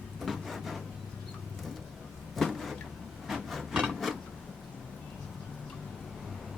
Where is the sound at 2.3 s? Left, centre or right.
Centre.